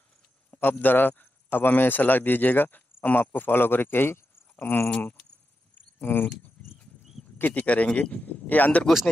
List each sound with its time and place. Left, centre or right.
0.5 s a man's voice: left
5.8 s a sound: left
7.3 s speech: left
8.1 s speech: left